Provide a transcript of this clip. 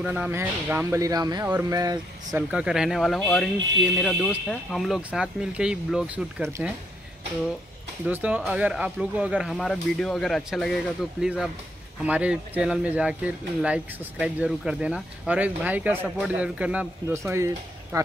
पूरा नाम है राम बलिराम है और मैं सलका का रहने वाला हूँ और ये मेरा दोस्त है। हम लोग साथ मिलके ही ब्लॉग शूट करते हैं। तो दोस्तों अगर आप लोगों को अगर हमारा वीडियो अगर अच्छा लगेगा तो प्लीज़ आप हमारे चैनल में जाके लाइक सब्सक्राइब ज़रूर कर देना और इस भाई का सपोर्ट ज़रूर करना। दोस्तों ये।